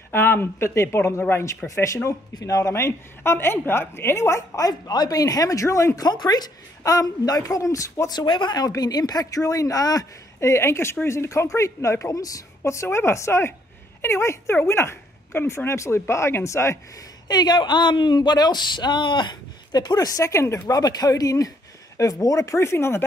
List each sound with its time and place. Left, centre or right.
0.1 s a woman's voice: left
2.3 s a woman's voice: left
6.0 s speech: left
6.8 s a woman's voice: left
8.1 s a woman's voice: left
12.6 s speech: left
17.3 s speech: left
20.2 s a woman's voice: left
20.7 s a woman's voice: left